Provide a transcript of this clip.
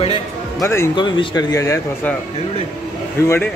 मतलब इनको भी विश कर दिया जाए थोड़ा सा। Happy birthday.